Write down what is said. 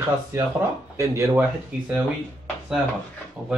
خاصية أخرى، ln ديال واحد كيساوي صفر.